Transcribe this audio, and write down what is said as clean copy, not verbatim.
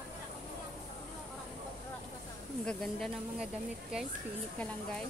Ang gaganda ng mga damit, guys. Pili ka lang, guys.